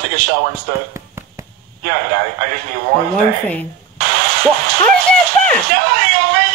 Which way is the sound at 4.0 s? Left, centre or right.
Right.